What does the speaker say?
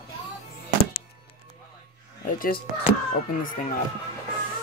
Let's just open this thing up.